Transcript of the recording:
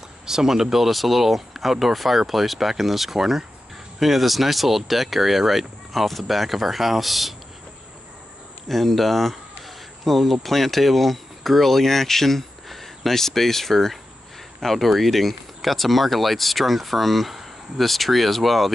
Someone to build us a little outdoor fireplace back in this corner. We have this nice little deck area right off the back of our house. And a little plant table, grilling action, nice space for outdoor eating. Got some market lights strung from this tree as well.